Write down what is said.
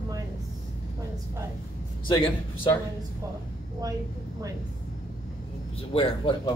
Minus 5. Say again, sorry? Minus 4. Why you put minus? Where? What?